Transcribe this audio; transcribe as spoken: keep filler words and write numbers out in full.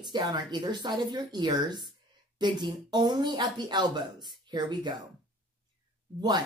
Down on either side of your ears, bending only at the elbows. Here we go. One.